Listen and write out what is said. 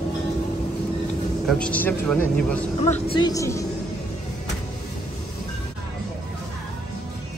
གབ་ཅི་ཅི་ཅབ་ཅི་བ་ནི་གཉིས་པ་སོ། ཨ་མ་ཙུའི་ཅི།